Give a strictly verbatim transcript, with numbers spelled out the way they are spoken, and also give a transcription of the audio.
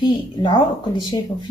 في العائق اللي شايفه.